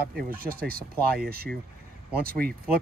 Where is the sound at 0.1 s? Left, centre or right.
Right.